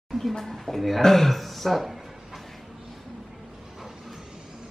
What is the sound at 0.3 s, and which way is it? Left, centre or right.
Speech, centre.